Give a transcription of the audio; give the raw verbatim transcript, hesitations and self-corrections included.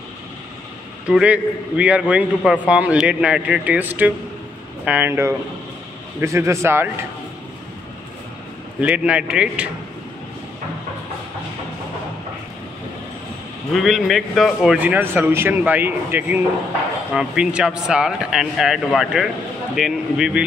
Today we are going to perform lead nitrate test, and uh, this is the salt, lead nitrate. We will make the original solution by taking a pinch of salt and add water. Then we will